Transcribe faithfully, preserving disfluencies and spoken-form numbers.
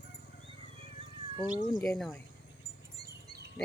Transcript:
พูนยายหน่อย